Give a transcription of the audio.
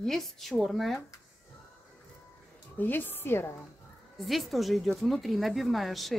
Есть черная, есть серая. Здесь тоже идет внутри набивная шея.